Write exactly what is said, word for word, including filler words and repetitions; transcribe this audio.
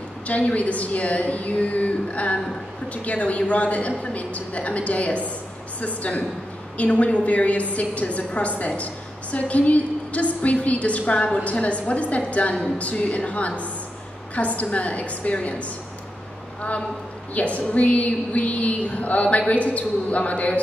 January this year, you um, put together, or you rather implemented the Amadeus system in all your various sectors across that. So can you just briefly describe or tell us what has that done to enhance customer experience? Um, yes, we, we uh, migrated to Amadeus.